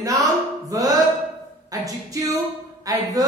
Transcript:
Noun, verb, adjective, adverb.